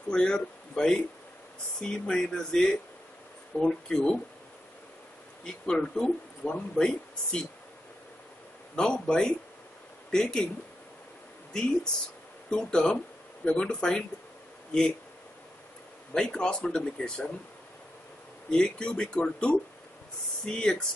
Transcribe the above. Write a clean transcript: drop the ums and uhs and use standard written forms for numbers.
Square by c minus a whole cube equal to 1 by c. Now by taking these two terms, we are going to find a. By cross multiplication, a cube equal to cx.